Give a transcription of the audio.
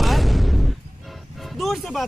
दूर से बात।